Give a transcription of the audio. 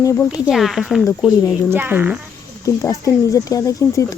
বলতে কি আমি পছন্দ করি না, এই জন্য খাই না, কিন্তু আজকে নিজের টিয়াতে কিনছি। তো।